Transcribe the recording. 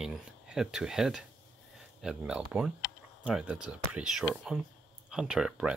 Head to head at Melbourne. All right, that's a pretty short one. Hunter at Brent.